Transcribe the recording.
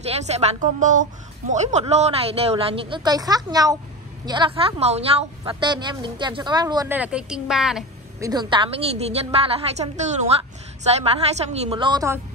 Thì em sẽ bán combo, mỗi một lô này đều là những cái cây khác nhau, nghĩa là khác màu nhau, và tên em đính kèm cho các bác luôn. Đây là cây kinh 3 này, bình thường 80.000 thì nhân 3 là 240 đúng không ạ? Giờ em bán 200.000 một lô thôi.